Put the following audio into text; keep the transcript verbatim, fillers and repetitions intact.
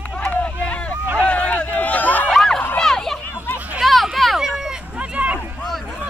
Yeah, yeah. Go, go.